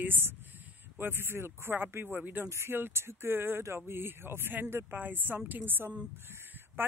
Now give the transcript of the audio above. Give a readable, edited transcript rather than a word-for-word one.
Where we feel crappy, where we don't feel too good, or we offended by something somebody